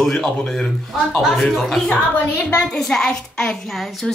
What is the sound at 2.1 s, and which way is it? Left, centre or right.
A woman's voice, centre.